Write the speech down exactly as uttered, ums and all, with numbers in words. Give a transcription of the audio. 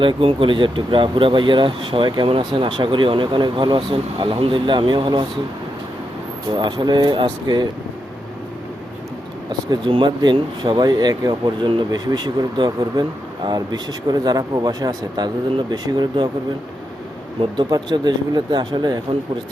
আলাইকুম কলিজার টুকরা আপুরা ভাইয়ারা, সবাই কেমন আছেন? আশা করি অনেক অনেক ভালো আছেন। আলহামদুলিল্লাহ আমিও ভালো আছি। তো আসলে আজকে আজকে জুম্মার দিন, সবাই একে অপরের জন্য বেশি বেশি করে দোয়া করবেন, আর বিশেষ করে যারা প্রবাসে আছে তাদের জন্য বেশি করে দোয়া করবেন। মধ্যপ্রাচ্য দেশগুলোতে আসলে এখন পরিস্থিতি।